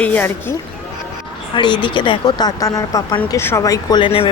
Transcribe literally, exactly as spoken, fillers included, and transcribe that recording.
এই আর কি। আর এইদিকে দেখো তাতান আর পাপানকে সবাই কোলে নেবে।